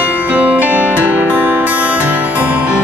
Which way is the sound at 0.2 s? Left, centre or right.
Right.